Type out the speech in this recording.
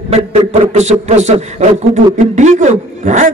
Mental kesebelasan kubu Indigo.